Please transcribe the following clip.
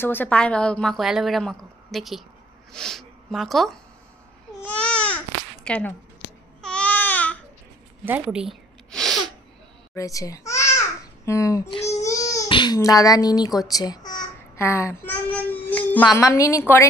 বসে পায়ে মাখো, অ্যালোভেরা মাখো, দেখি মাখো। কেন? দেখ রয়েছে। দাদা নিনি করছে। হ্যাঁ, মামাম নিনি করে।